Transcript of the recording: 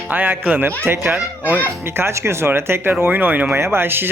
Ayaklanıp tekrar birkaç gün sonra tekrar oyun oynamaya başlayacak.